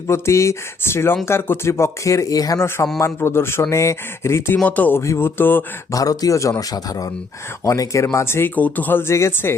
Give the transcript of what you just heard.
প্রতি শ্রীলঙ্কার কর্তৃপক্ষের এহেন সম্মান প্রদর্শনে রীতিমতো অভিভূত ভারতীয় জনসাধারণ। অনেকের মাঝেই কৌতূহল জেগেছে।